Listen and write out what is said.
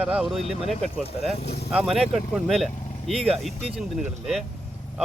ಅವರು ಇಲ್ಲಿ ಮನೆ ಕಟ್ಕೊಳ್ತಾರೆ. ಆ ಮನೆ ಕಟ್ಕೊಂಡ ಮೇಲೆ ಈಗ ಇತ್ತೀಚಿನ ದಿನಗಳಲ್ಲಿ.